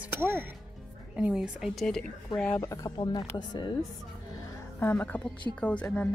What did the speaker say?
For. Anyways, I did grab a couple necklaces, a couple Chicos, and then